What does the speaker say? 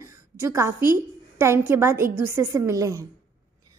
जो काफ़ी टाइम के बाद एक दूसरे से मिले हैं।